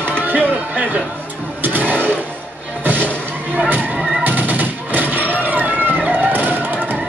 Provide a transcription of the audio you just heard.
Kill the peasants!